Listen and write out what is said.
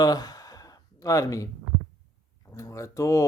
Армій, то.